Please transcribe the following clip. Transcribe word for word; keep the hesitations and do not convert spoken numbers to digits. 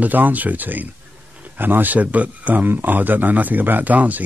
The dance routine. And I said, but um, I don't know nothing about dancing.